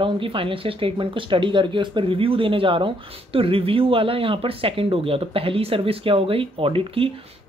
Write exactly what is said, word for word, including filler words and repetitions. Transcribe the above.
हूँ, उनकी financial statement को स्टडी करके उस पर रिव्यू देने जा रहा हूँ, तो रिव्यू वाला यहाँ पर सेकंड हो गया। तो पहली सर्विस क्या हो गई, ऑडिट की।